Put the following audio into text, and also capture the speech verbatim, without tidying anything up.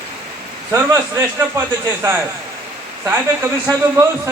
સર્વશ્રેષ્ઠ પદ છે સાહેબ. સાહેબે, કબીર સાહેબે બહુ.